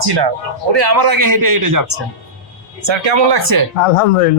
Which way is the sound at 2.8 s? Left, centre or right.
Right.